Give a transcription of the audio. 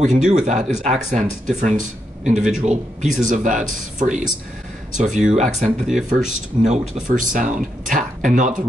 What we can do with that is accent different individual pieces of that phrase. So if you accent the first note, the first sound, tack, and not the